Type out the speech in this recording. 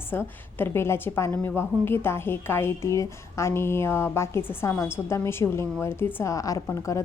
असं. तर बेलाचे पानं मी वाहून घेत आहे. काळी तीळ आणि बाकीचं सामानसुद्धा मी शिवलिंगवरतीच अर्पण करत.